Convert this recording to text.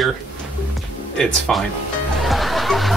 It's fine.